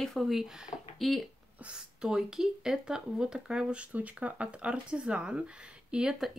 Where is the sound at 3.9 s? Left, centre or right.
Right.